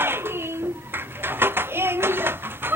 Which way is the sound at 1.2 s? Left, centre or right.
Right.